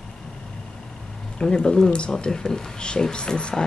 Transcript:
And they're balloons, all different shapes and sizes.